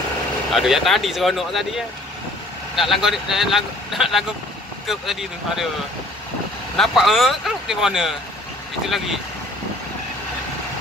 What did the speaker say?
Aduh, yang tadi seronok tadi ya. Nak langgar curve tadi tu. Aduh. Nampak di corner. Itu lagi.